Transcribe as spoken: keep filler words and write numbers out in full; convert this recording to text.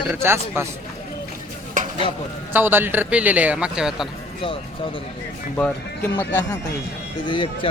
लिटरच्या आसपास. चौदा लिटर पेलेले आहे मागच्या वेताला. चौदा लिटर. बर, किंमत काय सांगता ह्याची? त्याचे एक.